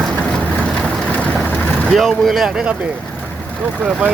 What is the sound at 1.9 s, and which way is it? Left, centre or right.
Speech, centre.